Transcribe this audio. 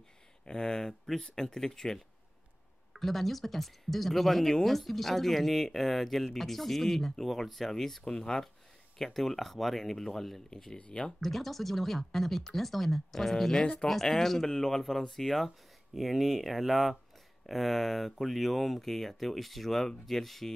Plus intellectuel. Global News Podcast. Global News هذه يعني ديال الBBC ال World Service، كل نهار كيعطيو الأخبار يعني باللغة الإنجليزية. The Guardian Audio Lauréat. L'instant M. L'instant M باللغة الفرنسية، يعني على كل يوم كيعطيو استجواب ديال شي.